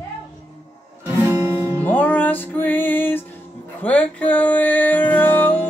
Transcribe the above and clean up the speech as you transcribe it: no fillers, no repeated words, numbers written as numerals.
The more I squeeze, the quicker it.